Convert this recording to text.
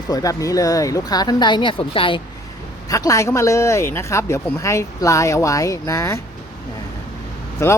สวยแบบนี้เลย ลูกค้าท่านใดเนี่ยสนใจ ทักไลน์เข้ามาเลยนะครับ เดี๋ยวผมให้ไลน์เอาไว้นะ สำหรับ